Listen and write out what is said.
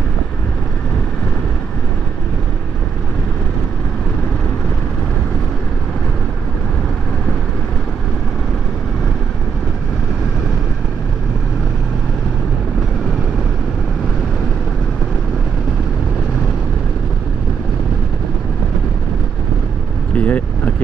E aqui